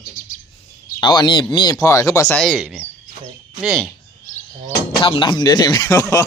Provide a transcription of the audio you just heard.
เอาอันนี้มีพ่อคือบ่ใส่นี่ นี่ อ๋อ ทำน้ำเดี๋ยวนี้